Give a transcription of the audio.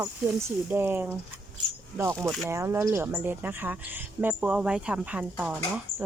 ดอกเทียมสีแดง ดอกหมดแล้วแล้วเหลือเมล็ดนะคะ แม่ปูเอาไว้ทำพันธุ์ต่อเนาะตัว